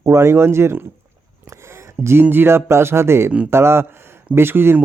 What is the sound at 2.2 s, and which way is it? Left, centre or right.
Speech, right.